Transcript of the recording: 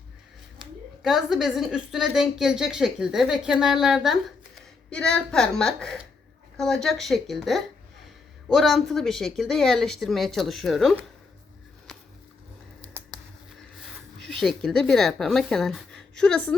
Gazlı bezin üstüne denk gelecek şekilde ve kenarlardan birer parmak kalacak şekilde orantılı bir şekilde yerleştirmeye çalışıyorum. Şu şekilde birer parmak kenar. Şurasını